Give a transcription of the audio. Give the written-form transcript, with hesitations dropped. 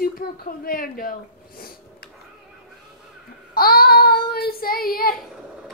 Super Commando. Oh, say yeah.